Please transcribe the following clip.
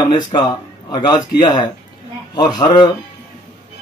हमने इसका आगाज किया है और हर।